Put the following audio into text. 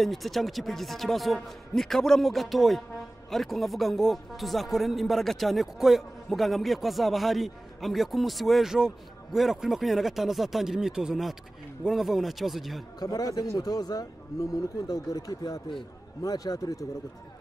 Cyangwa ikipe igize ikibazo ni kaburamwo gatoya, ariko nkavuga ngo tuzakora imbaraga cyane kuko muganga ambwiye ko azaba ahari, ambwiye ko umunsi w'ejo guhera kuri 25 azatangira imyitozo natwe, ubwo nkavuga ngo nta kibazo gihari. Camarade nk'umutoza ni umuntu ukunda kugora ikipe ya APR, match ya APR itegura gute?